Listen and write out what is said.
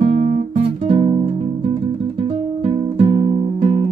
(no speech)